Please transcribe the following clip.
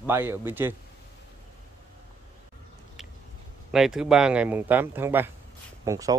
Bay ở bên trên. Nay thứ ba ngày mùng 8 tháng 3, mùng 6.